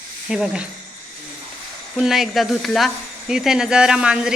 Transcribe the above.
हे बघा, पुन्हा एकदा धुतला. इथे ना जरा मांजरी.